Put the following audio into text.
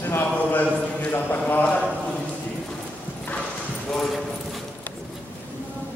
Nemá problém s tím, že tam ta kláda to zjistí.